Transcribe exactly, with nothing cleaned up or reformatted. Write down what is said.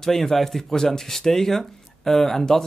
tweeënvijftig procent gestegen. Uh, en dat